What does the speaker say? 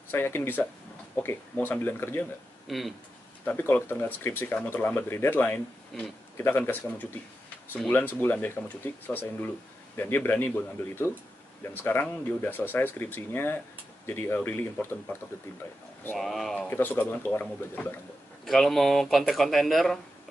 Saya yakin bisa. Oke, mau sambilan kerja nggak? Tapi kalau kita ngeliat skripsi kamu terlambat dari deadline, kita akan kasih kamu cuti. Sebulan, sebulan deh kamu cuti, selesaiin dulu. Dan dia berani buat ngambil itu. Dan sekarang dia udah selesai skripsinya, jadi a really important part of the team right now. So, kita suka banget kalau orang mau belajar bareng kok. Kalau mau kontak Contender.